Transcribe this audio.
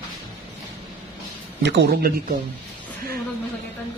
Hindi kurog lagi ka. Urog masakitan.